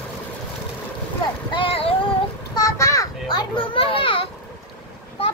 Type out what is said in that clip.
पापा और मम्मा है।